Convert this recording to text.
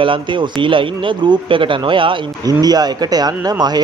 එංගලන්තයේ ඔසීලා ඉන්න ගෲප් එකට නොයා ඉන්දියා එකට යන්න.